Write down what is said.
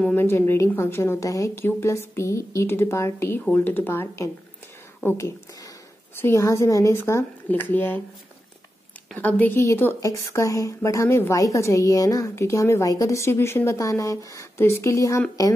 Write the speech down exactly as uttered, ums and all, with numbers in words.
Moment generating function होता है q plus p e to the power t whole to the power n. Okay, so यहाँ से मैंने इसका लिख लिया है। अब देखिए ये तो x का है, बट हमें y का चाहिए है ना, क्योंकि हमें y का डिस्ट्रीब्यूशन बताना है। तो इसके लिए हम m।